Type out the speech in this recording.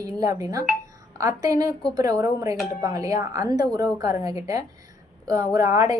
இல்லை அப்படின்னா அத்தைன்னு கூப்பிட்ற உறவு முறைகள் இருப்பாங்க இல்லையா, அந்த உறவுக்காரங்க கிட்ட ஒரு ஆடை.